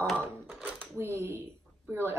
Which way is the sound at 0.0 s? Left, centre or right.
Centre.